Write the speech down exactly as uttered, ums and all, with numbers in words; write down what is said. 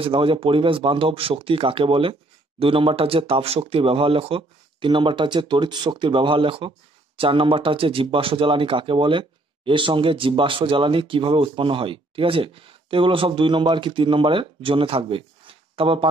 দেখো যে পরিবেশ বান্ধব শক্তি কাকে বলে, দুই নম্বরটা হচ্ছে তাপ শক্তির ব্যবহার লেখো, তিন নম্বরটা হচ্ছে তড়িৎ শক্তির ব্যবহার লেখো, চার নম্বরটা হচ্ছে জীবাশ্ম জ্বালানি কাকে বলে, এর সঙ্গে জীবাশ্ম জ্বালানি কিভাবে উৎপন্ন হয়, ঠিক আছে। তো এগুলো সব দুই নম্বর কি তিন নম্বরের জন্য থাকবে। তারপর।